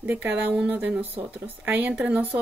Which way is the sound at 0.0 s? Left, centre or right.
Right.